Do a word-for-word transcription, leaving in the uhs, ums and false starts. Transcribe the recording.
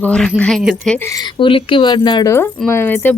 ఘోరంగా అయితే ఉలిక్కి పడినాడు. మేమైతే.